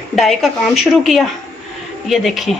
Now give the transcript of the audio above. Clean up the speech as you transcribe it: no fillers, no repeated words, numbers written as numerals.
Die का काम शुरू किया। ये देखें।